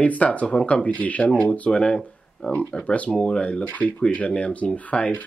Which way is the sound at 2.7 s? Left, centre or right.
Left.